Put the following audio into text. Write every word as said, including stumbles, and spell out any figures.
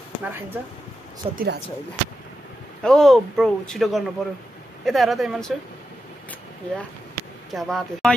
मार खाइन्छ, सतिरहेको छ अहिले। ओ ब्रो, छिटो गर्नु पर्यो। यता हेर त मान्छे, या क्या बात है।